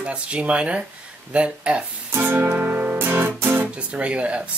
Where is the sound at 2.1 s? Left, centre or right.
Right.